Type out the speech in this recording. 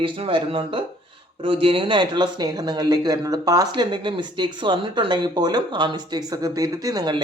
വരുന്നുണ്ട്. ഒരു ജെന്യൂൻ ആയിട്ടുള്ള സ്നേഹം നിങ്ങളിലേക്ക് വരുന്നുണ്ട്. പാസ്റ്റിൽ എന്തെങ്കിലും മിസ്റ്റേക്സ് വന്നിട്ടുണ്ടെങ്കിൽ പോലും ആ മിസ്റ്റേക്സ് ഒക്കെ തിരുത്തി നിങ്ങളിലേക്ക്.